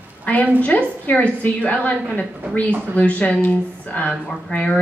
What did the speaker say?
I am just curious, so you outlined kind of three solutions or priorities.